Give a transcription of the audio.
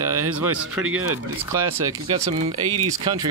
His voice is pretty good. It's classic. You've got some 80s country.